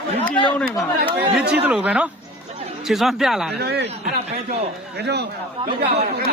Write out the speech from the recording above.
ရေးကြီးလုံးတွေမှာရေးကြီးသလိုပဲနော်ခြေစွမ်းပြလာတယ်။ အဲ့ဒါဘဲကြောဘဲကြောလောက်ပြပါ။